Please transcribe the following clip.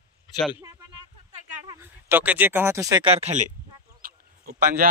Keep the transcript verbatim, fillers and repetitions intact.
चल तो के जे कहा तो से कर खाली पंजा।